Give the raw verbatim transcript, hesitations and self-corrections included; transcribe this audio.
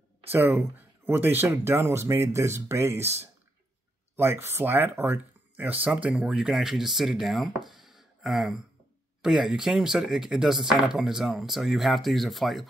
So what they should have done was made this base like flat or you know, something where you can actually just sit it down. Um, but yeah, you can't even set it. It doesn't stand up on its own. So you have to use a flight.